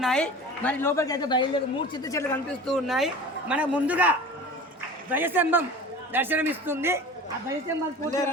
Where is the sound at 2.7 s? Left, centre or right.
Centre.